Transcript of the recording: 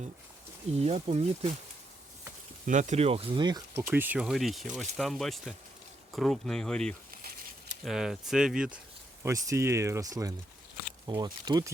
І я помітив на трьох з них поки що горіхи. Ось там, бачите, крупний горіх. Це від ось цієї рослини. От. Тут.